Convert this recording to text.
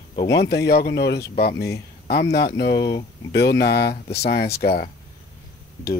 But one thing y'all gonna notice about me, I'm not no Bill Nye the Science Guy dude.